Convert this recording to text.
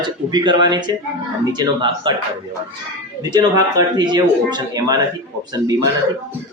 ઊભી કરવાની છે અને નીચેનો ભાગ કટ કરી દેવાનો છે. નીચેનો ભાગ કટ થઈ જાય એવું ઓપ્શન એમાં નથી, ઓપ્શન બીમાં નથી.